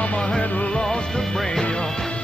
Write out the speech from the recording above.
Mama had lost her brain.